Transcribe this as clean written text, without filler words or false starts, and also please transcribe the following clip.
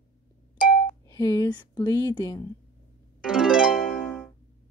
He's bleeding.